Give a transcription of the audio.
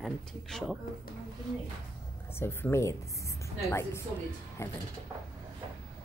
Antique shop. So for me, it's like heaven.